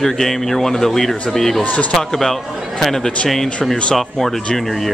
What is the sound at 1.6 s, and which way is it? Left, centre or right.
Speech, left.